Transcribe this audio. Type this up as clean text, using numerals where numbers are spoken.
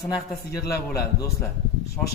Narxda sigirlar bo'ladi, do'stlar.